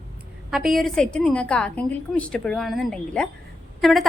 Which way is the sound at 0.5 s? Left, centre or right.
Centre.